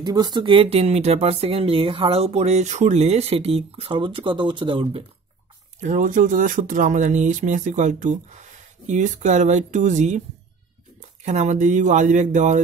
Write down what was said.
একটি বস্তুকে 10 metre per second বেগে খাড়া উপরে ছুড়লে সেটি সর্বোচ্চ কত উচ্চতা উঠবে? সর্বোচ্চ উচ্চতার সূত্র আমরা জানি h max equal to u square by 2g। এখানে আমাদের ইউ আদিবেগ দেওয়া।